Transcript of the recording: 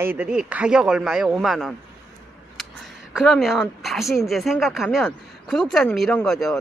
아이들이 가격 얼마예요? 5만원. 그러면 다시 이제 생각하면 구독자님 이런 거죠.